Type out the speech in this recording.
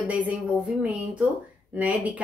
Desenvolvimento, né, de